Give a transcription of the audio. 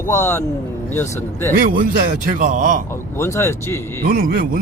고관이었었는데. 왜 원사야, 제가? 아, 원사였지. 너는 왜 원?